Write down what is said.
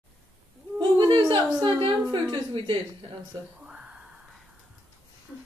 What were those upside down photos we did, Elsa?